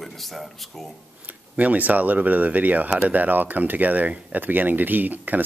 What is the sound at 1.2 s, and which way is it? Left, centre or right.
Speech, right.